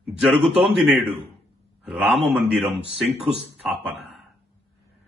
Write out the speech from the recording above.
జరుగుతోంది నేడు రామమందిరం శంకుస్థాపన.